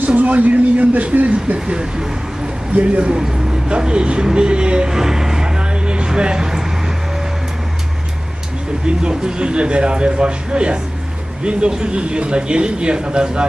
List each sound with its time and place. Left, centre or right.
0.2 s speech: right
1.5 s a man's voice: right
2.7 s speech: right
3.0 s a man's voice: right
4.9 s vehicle: centre
6.1 s speech: right
8.9 s a man's voice: right